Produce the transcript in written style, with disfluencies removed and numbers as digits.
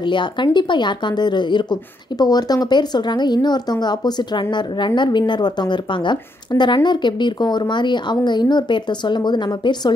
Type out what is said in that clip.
இல்லையா? கண்டிப்பாக யாருக்காந்து இருக்கும். இப்போ ஒருத்தவங்க பேர் சொல்கிறாங்க, இன்னொருத்தவங்க opposite runner winner ஒருத்தவங்க இருப்பாங்க. அந்த ரன்னருக்கு எப்படி இருக்கும், ஒரு மாதிரி அவங்க இன்னொரு பேர்த்த சொல்லும் போது நம்ம பேர்.